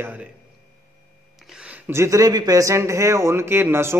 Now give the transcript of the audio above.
है। जितने भी पेशेंट है उनके नसों।